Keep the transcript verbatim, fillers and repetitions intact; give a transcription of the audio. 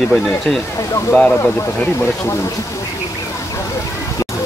बहिनीहरू चाहिँ बाह्र बजे पछाडिबाट सुरु हुन्छ।